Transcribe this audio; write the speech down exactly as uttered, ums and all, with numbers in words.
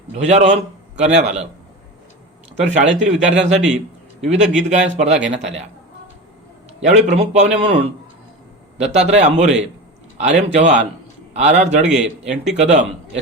ध्वजारोहण करण्यात आलं, तर शाळेतील विद्यार्थ्यांसाठी विविध गीतगायन स्पर्धा घेण्यात आल्या. यावेळी प्रमुख पाहुणे म्हणून Dattatray Ambore, R M Chavan, R R Jadge, N T Kadam.